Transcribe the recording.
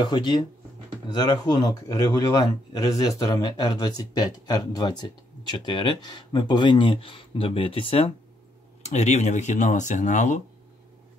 Виході за рахунок регулювань резисторами R25, R24 ми повинні добитися рівня вихідного сигналу.